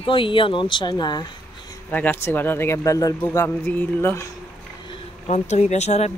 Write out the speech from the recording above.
Dico io, non ce n'è. Ragazzi, guardate che bello il Bougainville. Quanto mi piacerebbe